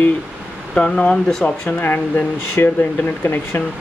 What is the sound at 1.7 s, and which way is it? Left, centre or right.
Speech, left.